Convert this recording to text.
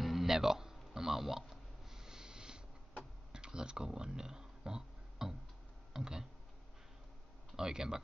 Never. No matter what. Let's go under. What? Oh, okay. Oh, you came back.